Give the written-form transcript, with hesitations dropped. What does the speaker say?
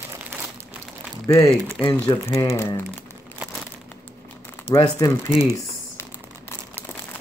Big in Japan. Rest in peace.